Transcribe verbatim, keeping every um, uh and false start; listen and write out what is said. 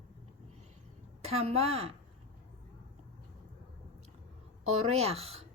คำว่า אורח.